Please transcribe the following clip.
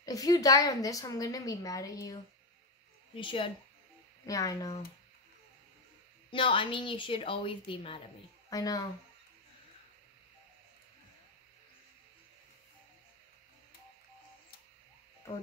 If you die on this, I'm gonna be mad at you. You should. Yeah, I know. No, I mean you should always be mad at me. I know. Oh,